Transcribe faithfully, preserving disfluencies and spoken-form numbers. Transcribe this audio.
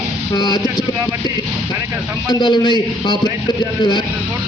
ఆ, అధ్యక్షుడు కాబట్టి అనేక సంబంధాలు ఉన్నాయి. ఆ ప్రయత్నం చేయాలని.